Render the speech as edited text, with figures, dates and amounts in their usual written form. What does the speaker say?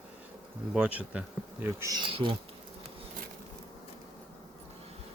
Бачите, якщо.